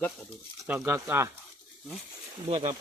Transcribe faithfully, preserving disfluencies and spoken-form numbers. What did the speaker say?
Gat, aduh. Tagak ah. Hmm? Buat apa?